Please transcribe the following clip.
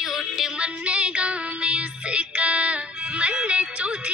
ओट मन्ने गाम उसका। मन्ने चौथी।